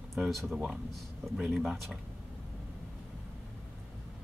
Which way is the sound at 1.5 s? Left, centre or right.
Centre.